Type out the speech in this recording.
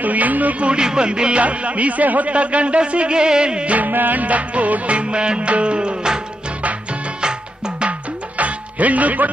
ಇನ್ನು ಕೂಡಿ ಬಂದಿಲ್ಲ. ಮೀಸೆ ಹೊತ್ತ ಗಂಡಸಿಗೆ ಡಿಮ್ಯಾಂಡ್ ಅಪ್ಪೋ ಡಿಮ್ಯಾಂಡು. ಹೆಣ್ಣು.